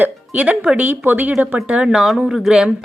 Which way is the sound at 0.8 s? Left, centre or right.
Right.